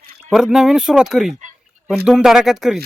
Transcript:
परत नवीन सुरुवात करील, पण धूमधडाक्यात करील.